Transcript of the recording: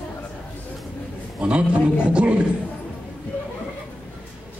あなたの心です。